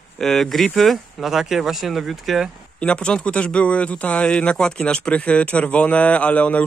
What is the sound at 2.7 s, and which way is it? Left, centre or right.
Speech, left.